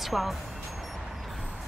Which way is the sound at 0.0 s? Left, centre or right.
Centre.